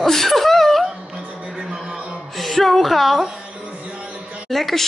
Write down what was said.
Zo gaaf. Lekker.